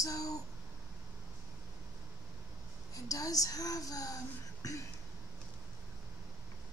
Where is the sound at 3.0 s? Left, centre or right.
Left.